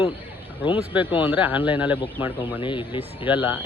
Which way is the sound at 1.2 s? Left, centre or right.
Centre.